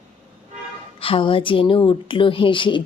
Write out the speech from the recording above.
হাওয়া যেন উঠল হেসে।